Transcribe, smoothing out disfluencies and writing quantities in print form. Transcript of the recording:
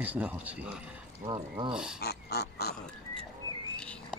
He's naughty.